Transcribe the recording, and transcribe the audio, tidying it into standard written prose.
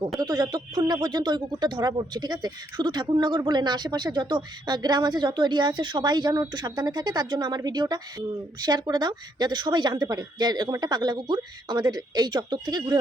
তো যতক্ষণ না পর্যন্ত ওই কুকুরটা ধরা পড়ছে, ঠিক আছে? শুধু ঠাকুরনগর বলে না, আশেপাশে যত গ্রাম আছে, যত এরিয়া আছে, সবাই যেন একটু সাবধানে থাকে, তার জন্য আমার ভিডিওটা শেয়ার করে দাও, যাতে সবাই জানতে পারে যে এরকম একটা পাগলা কুকুর আমাদের এই চত্বর থেকে ঘুরে।